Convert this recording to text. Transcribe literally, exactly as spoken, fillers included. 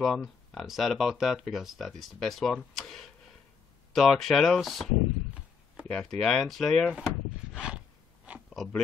One. I'm sad about that because that is the best one. Dark Shadows, Jack the Giant Slayer, Oblivion.